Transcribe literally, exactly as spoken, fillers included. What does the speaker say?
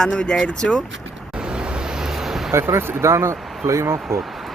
എന്ന് വിചാരിച്ചു. Hi friends, ഇതാണ് flame of hope.